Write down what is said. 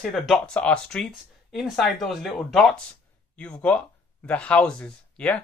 Say the dots are streets. Inside those little dots, you've got the houses, yeah?